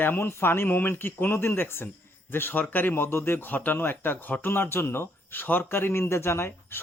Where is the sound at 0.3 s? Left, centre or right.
Left.